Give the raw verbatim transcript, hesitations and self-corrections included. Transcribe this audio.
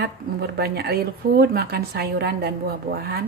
Memperbanyak real food, makan sayuran dan buah-buahan.